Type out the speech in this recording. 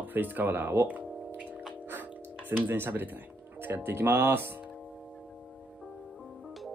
フェイスカラーを全然喋れてない。使っていきます。